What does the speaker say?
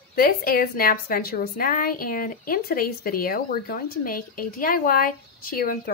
This is Naps Venture with Nai, and in today's video, we're going to make a DIY chew and throw.